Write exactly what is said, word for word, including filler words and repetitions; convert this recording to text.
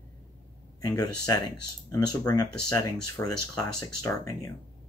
and go to Settings. And this will bring up the settings for this classic start menu.